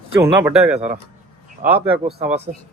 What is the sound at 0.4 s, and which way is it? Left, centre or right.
Speech, centre.